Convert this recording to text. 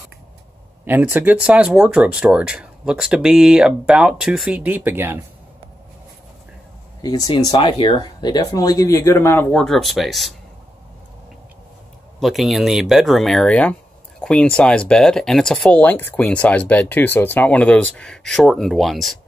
And it's a good size wardrobe storage. Looks to be about 2 feet deep again. You can see inside here, they definitely give you a good amount of wardrobe space. Looking in the bedroom area, queen size bed, and it's a full length queen size bed too, so it's not one of those shortened ones.